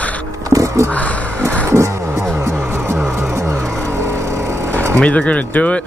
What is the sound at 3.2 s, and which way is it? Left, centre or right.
Vehicle, right.